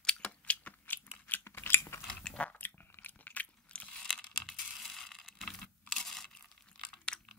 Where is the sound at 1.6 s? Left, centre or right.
Left.